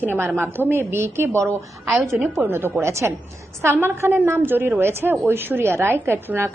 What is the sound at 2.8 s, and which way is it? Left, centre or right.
A woman's voice, right.